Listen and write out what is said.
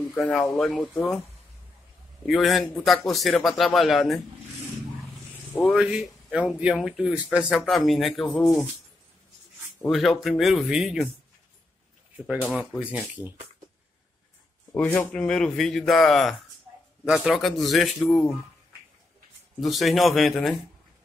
Do canal Loi Motor. E hoje a gente botar coceira para trabalhar, né? Hoje é um dia muito especial para mim, né? Que eu vou... Hoje é o primeiro vídeo. Deixa eu pegar uma coisinha aqui. Hoje é o primeiro vídeo da troca dos eixos do 690, né?